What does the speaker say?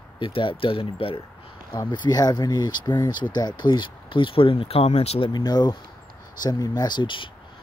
if that does any better. If you have any experience with that, please, please put it in the comments and let me know. Send me a message.